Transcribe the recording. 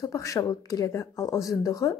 Сопақша болып келеді, ал ұзындығы.